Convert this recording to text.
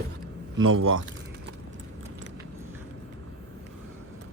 Нова.